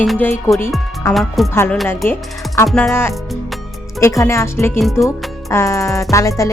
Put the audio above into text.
Enjoy করি, আমার খুব ভালো লাগে। আপনারা এখানে আসলে কিন্তু তালে তালে।